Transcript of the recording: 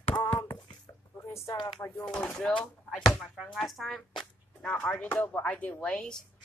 We're gonna start off by doing a little drill. I did my friend last time. Not RJ though, but I did ways.